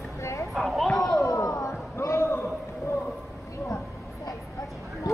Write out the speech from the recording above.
3, 5, 6, 8.